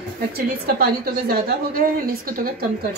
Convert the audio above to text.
Actually इसका पानी थोड़ा ज़्यादा हो गया है, मैं इसको थोड़ा कम कर।